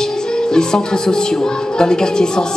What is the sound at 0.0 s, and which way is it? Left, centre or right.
Music, left.